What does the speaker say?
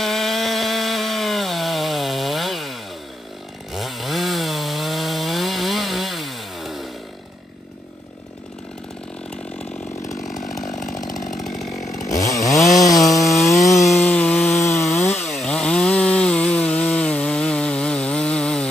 (no speech)